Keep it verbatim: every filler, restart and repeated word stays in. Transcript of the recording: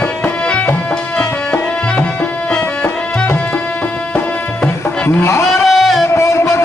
मारे।